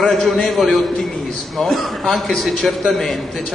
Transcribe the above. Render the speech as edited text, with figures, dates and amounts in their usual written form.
Ragionevole ottimismo, anche se certamente ci